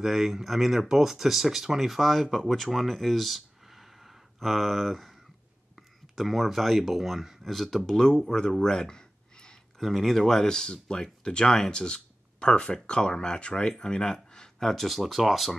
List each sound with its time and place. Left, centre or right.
0.0 s speech: centre
9.8 s speech: centre
14.6 s speech: centre